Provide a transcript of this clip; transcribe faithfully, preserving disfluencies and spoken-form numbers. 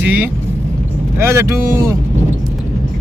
এ জেঠু।